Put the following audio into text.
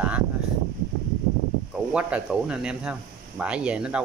Cũ quá trời cũ nè anh em thấy không? Bãi về nó đâu.